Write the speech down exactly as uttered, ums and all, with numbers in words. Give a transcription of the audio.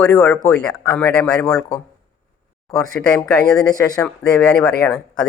ഒരു കുഴപ്പമില്ല അമ്മയുടെ മരുമോൾക്കും. കുറച്ച് ടൈം കഴിഞ്ഞതിന് ശേഷം ദേവയാനി പറയാണ്, അത്.